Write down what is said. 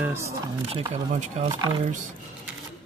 And check out a bunch of cosplayers.